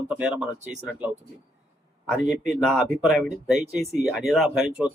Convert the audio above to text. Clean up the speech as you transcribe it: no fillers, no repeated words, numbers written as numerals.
కొంతమేర మనం చేసినట్లు అవుతుంది అని చెప్పి నా అభిప్రాయం అండి. దయచేసి అన్యదా భయించవద్దు.